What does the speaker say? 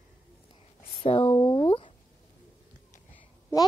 So